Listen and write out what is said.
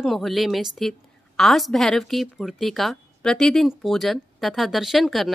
मोहल्ले में स्थित आस भैरव की मूर्ति का प्रतिदिन पूजन तथा दर्शन करना।